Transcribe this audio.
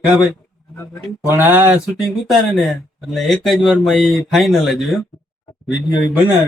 હા ભાઈ, પણ આ શૂટિંગ ઉતારે ને એટલે એક જ વારમાં એ ફાઇનલ જ હોય, વિડીયો બનાવે.